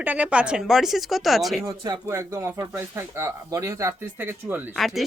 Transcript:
টাকায় পাচ্ছেন। Body size কত আছে? বডি হচ্ছে আপু একদম অফার প্রাইস থাক, বডি হচ্ছে 38 থেকে 44। 38।